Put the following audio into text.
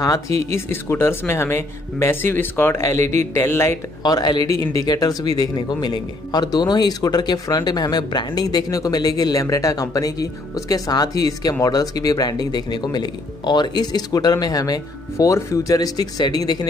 साथ ही इस स्कूटर्स में हमें massive Scott LED tail light और LED indicators भी देखने को मिलेंगे। और दोनों ही स्कूटर के फ्रंट में हमें ब्रांडिंग देखने को मिलेगी लैम्ब्रेटा कंपनी की, उसके साथ ही इसके मॉडल्स की भी ब्रांडिंग देखने को मिलेगी। और इस स्कूटर में हमें 4 फ्यूचरिस्टिक शेडिंग देखने